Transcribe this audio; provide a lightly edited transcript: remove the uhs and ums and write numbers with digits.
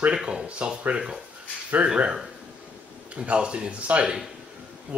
Critical, self-critical. It's very rare in Palestinian society.